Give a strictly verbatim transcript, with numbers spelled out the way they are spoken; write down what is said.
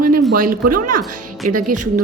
মানে বয়েল করেও না এটাকে সুন্দর।